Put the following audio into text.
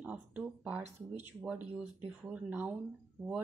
Of two parts, which word used before noun, word.